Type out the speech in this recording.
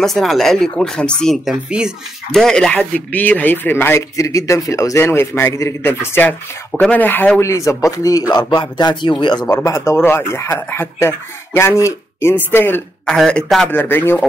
مثلا على الأقل يكون 50 تنفيذ. ده إلى حد كبير هيفرق معايا كتير جدا في الأوزان، وهيفرق معايا كتير جدا في السعر، وكمان هيحاول يظبط لي الأرباح بتاعتي وارباح الدورة حتى يعني يستاهل التعب ال 40 يوم.